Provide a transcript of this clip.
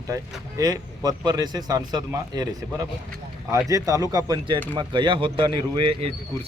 એ પદ પર રહેશે, સાંસદમાં એ રહેશે, બરાબર. આજે તાલુકા પંચાયતમાં કયા હોદ્દાની રૂએ એ ખુરશી.